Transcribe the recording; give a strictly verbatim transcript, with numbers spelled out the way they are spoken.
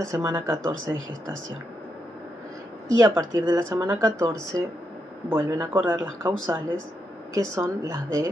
La semana catorce de gestación. Y a partir de la semana catorce vuelven a correr las causales, que son las de